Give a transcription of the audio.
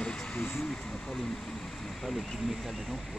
L'explosion et qui n'ont pas le bout de métal dedans pour.